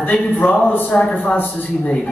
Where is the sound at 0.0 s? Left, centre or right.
Left.